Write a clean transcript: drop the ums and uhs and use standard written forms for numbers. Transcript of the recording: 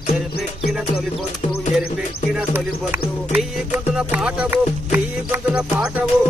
ఎరుపెక్కిన తొలి పొద్దు, ఎరుపెక్కిన తొలి పొద్దు, వెయ్యి గొంతుల పాటవు, వెయ్యి గొంతుల పాటవు.